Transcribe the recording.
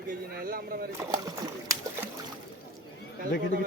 দেখি দেখি।